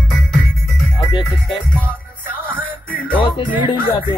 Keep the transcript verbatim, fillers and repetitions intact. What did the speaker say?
आप देख सकते हैं बहुत ही लीड हिल जाते हैं।